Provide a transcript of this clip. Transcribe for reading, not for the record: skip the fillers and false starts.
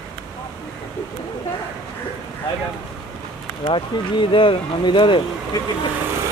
राखी जी इधर, हम इधर है।